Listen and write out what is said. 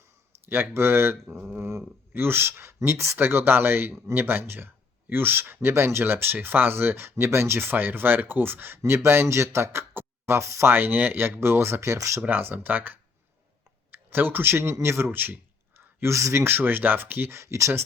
Jakby już nic z tego dalej nie będzie. Już nie będzie lepszej fazy, nie będzie fajerwerków, nie będzie tak kurwa fajnie, jak było za pierwszym razem, tak? Te uczucie nie wróci. Już zwiększyłeś dawki i często